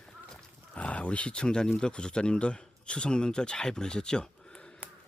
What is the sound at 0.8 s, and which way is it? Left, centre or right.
Speech, left.